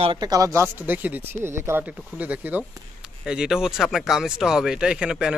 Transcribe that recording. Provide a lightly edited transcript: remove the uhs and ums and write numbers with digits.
আরেকটা colour just দেখিয়ে দিচ্ছি, এই যে কালারটা একটু খুলে দেখিয়ে দাও। এই যে এটা হচ্ছে আপনার কামিজটা হবে, এটা এখানে প্যানেল।